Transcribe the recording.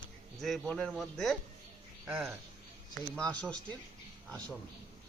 যে বনের মধ্যে হ্যাঁ সেই মা ষষ্ঠীর আসন।